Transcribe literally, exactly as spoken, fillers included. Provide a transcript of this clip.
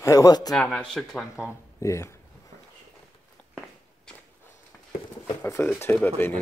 Hey, what? No, no, it should clamp on. Yeah. Hopefully the turbo bean.